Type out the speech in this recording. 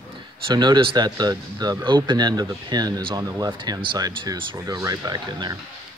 So notice that the open end of the pin is on the left-hand side too, so we'll go right back in there.